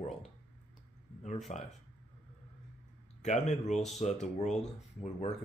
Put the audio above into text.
World. Number 5. God made rules so that the world would work.